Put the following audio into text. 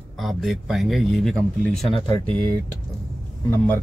आप देख पाएंगे। ये भी कंप्लीशन है 38 नंबर।